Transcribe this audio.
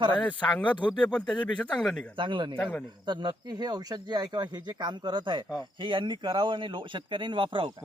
नाही, सांगत होते पण त्याच्यापेक्षा चांगलं निघालं. चांगलं निघालं. चांगलं निघालं. तर नक्की हे औषध जे आहे किंवा हे जे काम करत आहे, हे यांनी करावं आणि शेतकऱ्यांनी वापरावं का?